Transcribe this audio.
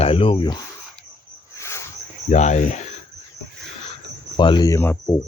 หลายลูกอยู่ ยายวาลีมาปลูก